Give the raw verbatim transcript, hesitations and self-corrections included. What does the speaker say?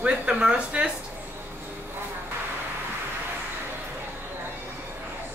With the mostest.